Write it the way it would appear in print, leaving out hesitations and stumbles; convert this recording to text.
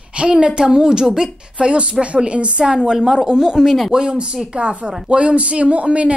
حين تموج بك، فيصبح الإنسان والمرء مؤمنا ويمسي كافرا، ويمسي مؤمنا.